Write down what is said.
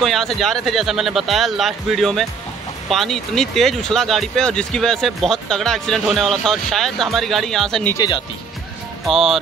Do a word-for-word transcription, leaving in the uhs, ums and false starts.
तो यहाँ से जा रहे थे, जैसा मैंने बताया लास्ट वीडियो में, पानी इतनी तेज़ उछला गाड़ी पे और जिसकी वजह से बहुत तगड़ा एक्सीडेंट होने वाला था और शायद हमारी गाड़ी यहाँ से नीचे जाती। और।